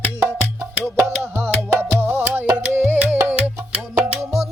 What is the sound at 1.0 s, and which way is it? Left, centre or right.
Music, right.